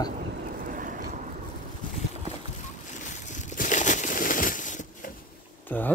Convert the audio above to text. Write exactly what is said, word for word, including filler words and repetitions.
Так.